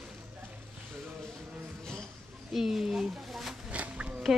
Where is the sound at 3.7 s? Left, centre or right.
Right.